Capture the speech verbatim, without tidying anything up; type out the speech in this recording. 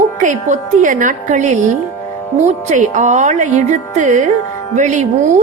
மூக்கை பொத்திய நாட்களில் மூச்சை ஆழ இழுத்து வெளி.